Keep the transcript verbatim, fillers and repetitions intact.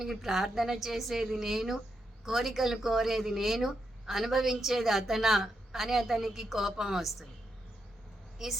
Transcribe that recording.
ప్రార్థన చేసేది నేను, కోరికలు కోరేది నేను, అనుభవించేది అతనా అని అతనికి కోపం వస్తుంది. ఈ.